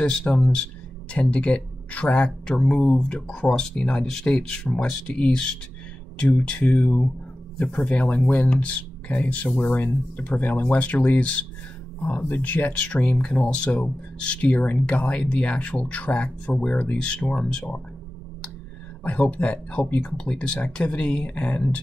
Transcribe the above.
Systems tend to get tracked or moved across the United States from west to east due to the prevailing winds. Okay, so we're in the prevailing westerlies. The jet stream can also steer and guide the actual track for where these storms are. I hope that helped you complete this activity, and